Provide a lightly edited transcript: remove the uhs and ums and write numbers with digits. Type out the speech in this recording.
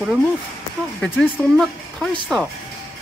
これも、まあ、別にそんな大した。